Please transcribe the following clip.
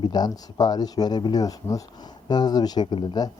Sipariş verebiliyorsunuz ve hızlı bir şekilde de.